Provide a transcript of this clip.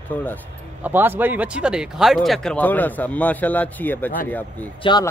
थोड़ा सा। अब्बास भाई, बच्ची तो देख, हाइट चेक करवा। थोड़ा सा, माशाल्लाह अच्छी है बछड़ी आपकी। 4 लाख।